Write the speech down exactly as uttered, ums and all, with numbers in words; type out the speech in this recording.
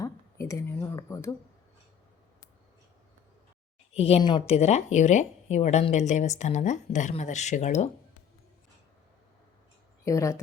ಇದೆ, ನೀವು ನೋಡ್ಬೋದು. ಈಗೇನು ನೋಡ್ತಿದ್ದೀರಾ, ಇವರೇ ಈ ವಡನ್ಬೈಲ್ ದೇವಸ್ಥಾನದ ಧರ್ಮದರ್ಶಿಗಳು. ಇವರ.